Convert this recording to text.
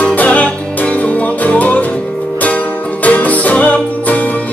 I could be the one for you. You gave me something to believe.